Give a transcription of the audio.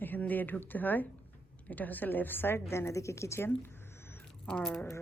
এখান দিয়ে ঢুকতে হয়। এটা হচ্ছে লেফট সাইড, দেন এদিকে কিচেন আর।